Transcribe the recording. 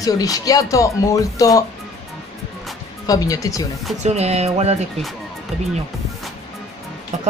Ho rischiato molto. Fabinho, attenzione. Attenzione, guardate qui. Fabinho.